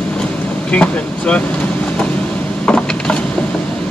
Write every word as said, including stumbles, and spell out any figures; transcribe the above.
Kingpin, sir.